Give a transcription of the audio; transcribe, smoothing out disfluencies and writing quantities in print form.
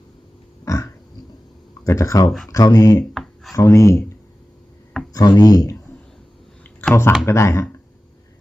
อ่ะ ก็จะเข้านี่ เข้านี่ เข้านี่ เข้าสามก็ได้ฮะ